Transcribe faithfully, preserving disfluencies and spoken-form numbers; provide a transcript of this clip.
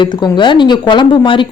சேர்த்துக்கோங்க. நீங்கள் குழம்பு மாதிரி.